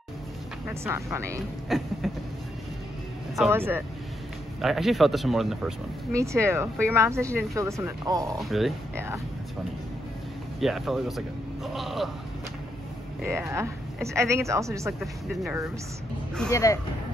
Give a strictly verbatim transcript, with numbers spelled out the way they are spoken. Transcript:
That's not funny. How was it? I actually felt this one more than the first one. Me too. But your mom said she didn't feel this one at all. Really? Yeah. That's funny. Yeah, I felt like it was like a... Ugh. Yeah. It's, I think it's also just like the, the nerves. You did it.